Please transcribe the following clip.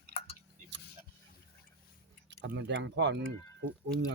คันมันแดงพ่อนี่ อุ้ย